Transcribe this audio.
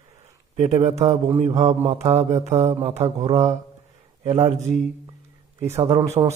পেটে ব্যথা, বমি ভাব, মাথা ব্যথা, মাথা ঘোরা, অ্যালার্জি, এই সাধারণ সমস্যা।